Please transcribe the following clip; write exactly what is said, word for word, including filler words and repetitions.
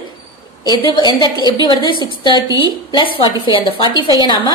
எது எந்த எப்படி வருது? Six thirty plus forty five. அந்த ஃபார்ட்டி ஃபைவ் நாம.